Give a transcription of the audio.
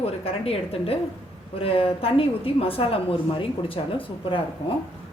ஒரு கரண்டி எடுத்துட்டு ஒரு தண்ணி ஊற்றி மசாலா மோர் மாதிரியும் குடித்தாலும் சூப்பராக இருக்கும்.